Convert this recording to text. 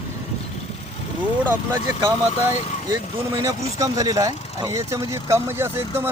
Road आपला जे काम आता 1-2 महिन्यापूर्वीच काम झालेलं आहे आणि याच्यामध्ये काम म्हणजे असं एकदम.